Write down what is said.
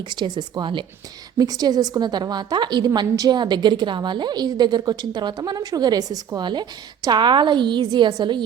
Mix చేసేసుకోవాలి. Mix చేసేసుకున్న తర్వాత ఇది మంచిగా దగ్గరికి రావాలి. ఇది దగ్గరకు వచ్చిన తర్వాత మనం షుగర్ వేసేసుకోవాలి. చాలా ఈజీ అసలు.